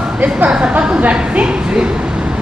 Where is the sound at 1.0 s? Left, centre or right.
Right.